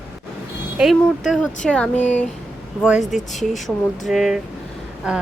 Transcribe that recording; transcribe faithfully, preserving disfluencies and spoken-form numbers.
এই মুহূর্তে হচ্ছে আমি ভয়েস দিচ্ছি সমুদ্রের।